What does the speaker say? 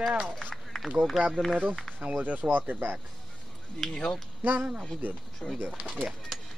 Out. Go grab the middle and we'll just walk it back. You need help? No, we good. We good. Yeah.